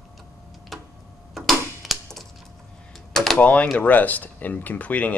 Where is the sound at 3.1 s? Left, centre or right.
Centre.